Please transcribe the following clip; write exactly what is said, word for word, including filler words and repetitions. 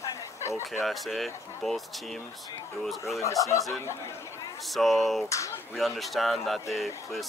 O K I say, both teams, it was early in the season, so we understand that they play.